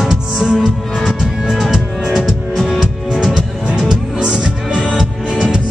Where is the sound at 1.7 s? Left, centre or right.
Centre.